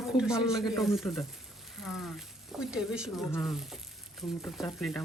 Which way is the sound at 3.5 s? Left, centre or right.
Centre.